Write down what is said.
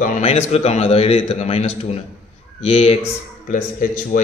Common, minus கூட common, அதை எழுதி தருங்க மைனஸ் டூன்னு. Ax plus hy.